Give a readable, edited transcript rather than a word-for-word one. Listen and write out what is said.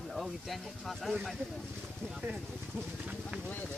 អូគេចាញ់ថតហើយ។